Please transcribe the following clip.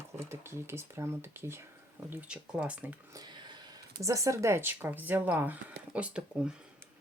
Такий якийсь прямо такий олівчик класний. За сердечка взяла ось таку.